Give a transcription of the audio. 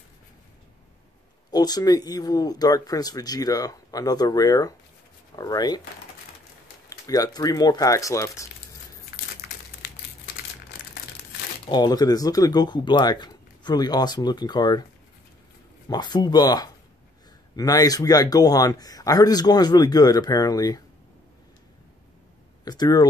Ultimate Evil Dark Prince Vegeta, another rare. All right. We got 3 more packs left. Oh, look at this. Look at the Goku Black. Really awesome looking card. Mafuba. Nice. We got Gohan. I heard this Gohan's really good, apparently. If 3 or